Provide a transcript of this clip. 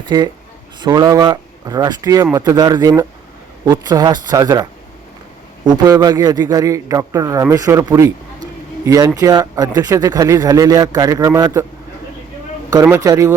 येथे 16वा राष्ट्रीय मतदार दिन उत्साहात साजरा. उपविभागीय अधिकारी डॉक्टर रामेश्वर पुरी यांच्या अध्यक्षतेखाली झालेल्या कार्यक्रमात कर्मचारी व